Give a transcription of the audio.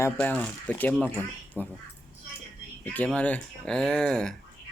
เอาไปเอาไปเก็บมาพุ่นพุ่น ไปเก็บมาเด้อเออ